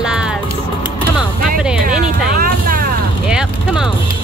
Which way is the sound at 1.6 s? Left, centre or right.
Centre.